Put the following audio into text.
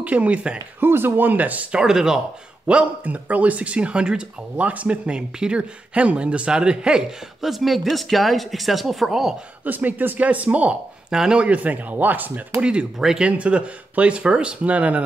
Can we thank? Who is the one that started it all? Well, in the early 1600s, a locksmith named Peter Henlein decided, hey, let's make this guy accessible for all. Let's make this guy small. Now, I know what you're thinking, a locksmith. What do you do, break into the place first? No.